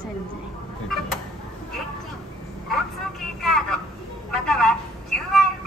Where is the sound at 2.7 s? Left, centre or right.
Centre.